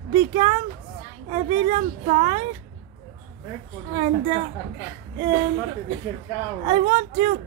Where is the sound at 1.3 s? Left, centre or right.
Right.